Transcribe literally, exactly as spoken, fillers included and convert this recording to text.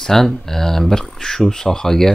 San e, bir shu sohaga.